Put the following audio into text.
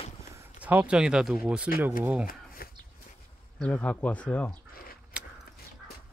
사업장에다 두고 쓰려고 얘를 갖고 왔어요.